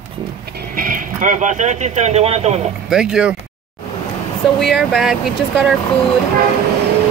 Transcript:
All right, about 1771 at the window. Thank you. So we are back. We just got our food.